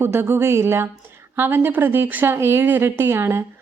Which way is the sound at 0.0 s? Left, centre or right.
Right.